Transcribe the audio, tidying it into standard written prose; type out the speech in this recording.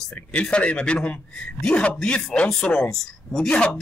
String. إيه الفرق ما بينهم؟ دي هتضيف عنصر عنصر، ودي هتضيف.